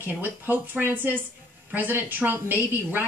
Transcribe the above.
With Pope Francis, President Trump may be right.